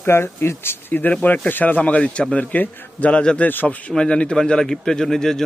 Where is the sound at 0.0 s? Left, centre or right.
Left.